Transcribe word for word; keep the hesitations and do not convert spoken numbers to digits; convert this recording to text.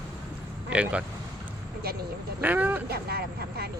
เดินก่อน มันจะหนีมันจะหนีมันจำได้มันทำท่าหนี